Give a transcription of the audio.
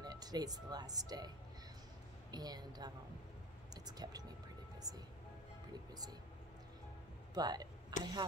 Today's the last day, and it's kept me pretty busy, pretty busy. But I have